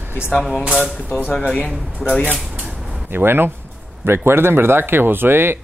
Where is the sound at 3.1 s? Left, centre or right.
Right.